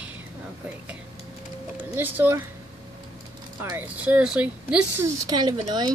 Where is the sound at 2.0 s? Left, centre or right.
Centre.